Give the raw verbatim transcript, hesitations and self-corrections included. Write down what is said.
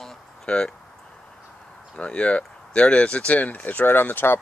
Okay. Not yet. There it is. It's in. It's right on the top.